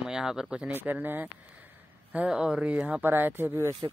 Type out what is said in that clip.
यहाँ पर कुछ नहीं करने हैं और यहाँ पर आए थे अभी वैसे।